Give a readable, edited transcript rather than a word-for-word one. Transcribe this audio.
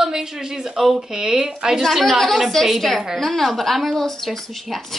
Make sure she's okay. I just am not going to baby her. No, no, but I'm her little sister, so she has to.